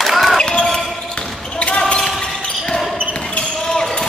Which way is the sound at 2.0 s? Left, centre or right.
Centre.